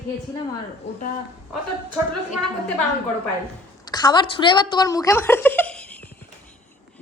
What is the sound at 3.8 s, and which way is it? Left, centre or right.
A woman's voice, centre.